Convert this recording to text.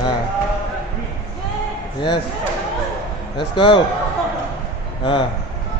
Yes. Let's go.